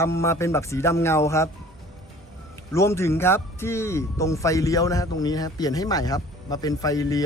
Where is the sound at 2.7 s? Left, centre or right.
Centre.